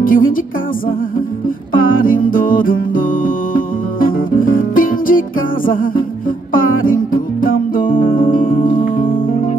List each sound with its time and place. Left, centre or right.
0.0 s music: left
1.8 s music: left
6.5 s music: left